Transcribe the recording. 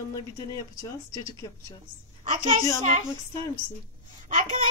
Yanına bir de ne yapacağız? Cacık yapacağız. Arkadaşlar, Cacığı anlatmak ister misin? Arkadaşlar.